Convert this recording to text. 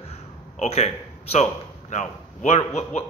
Okay, so now what?